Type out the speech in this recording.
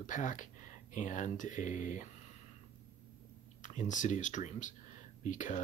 Pack and a Insidious Dreams, because.